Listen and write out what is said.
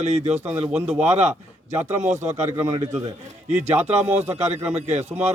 ಈ ದೇವಸ್ಥಾನದಲ್ಲಿ ಒಂದು ವಾರ ಜಾತ್ರಾ ಮಹೋತ್ಸವ ಕಾರ್ಯಕ್ರಮ ನಡೀತದೆ. ಈ ಜಾತ್ರಾ ಮಹೋತ್ಸವ ಕಾರ್ಯಕ್ರಮಕ್ಕೆ ಸುಮಾರು.